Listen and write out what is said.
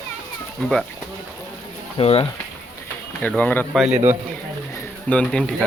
बर, हे बघा, या डोंगरात पाहिले दोन दोन तीन ठिकाण.